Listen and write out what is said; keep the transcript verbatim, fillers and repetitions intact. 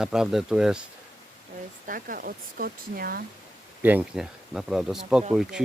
Naprawdę tu jest To jest taka odskocznia. Pięknie, naprawdę spokój,